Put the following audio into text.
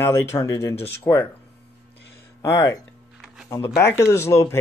Now they turned it into square. All right, on the back of this low